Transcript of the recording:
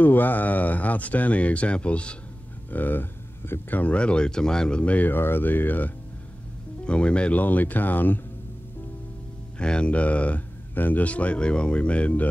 Two outstanding examples that come readily to mind with me are the when we made Lonely Town, and then just lately when we made